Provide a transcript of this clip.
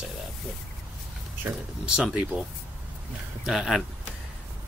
Say that, but Sure. Some people, I.